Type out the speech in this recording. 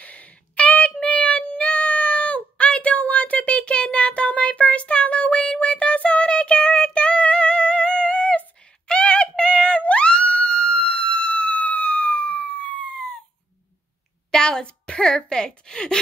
Eggman, no! I don't want to be kidnapped on my first Halloween with the Sonic characters! Eggman, what? That was perfect.